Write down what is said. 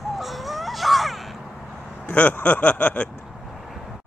Good.